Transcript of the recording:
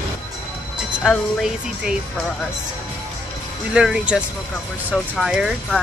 It's a lazy day for us. We literally just woke up. We're so tired, but.